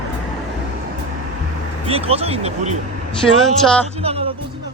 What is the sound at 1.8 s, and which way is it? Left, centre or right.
Speech, centre.